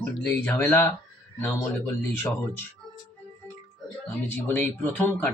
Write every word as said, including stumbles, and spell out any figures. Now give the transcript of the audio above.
করলেই ঝামেলা, না মনে করলেই সহজ। আমি জীবনে এই প্রথম।